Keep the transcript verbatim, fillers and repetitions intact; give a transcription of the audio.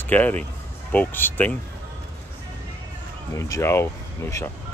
Querem, poucos têm. Mundial no Japão.